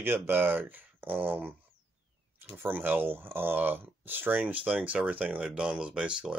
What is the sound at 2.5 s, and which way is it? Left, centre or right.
Speech, right.